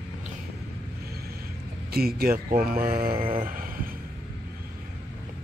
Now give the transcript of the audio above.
3,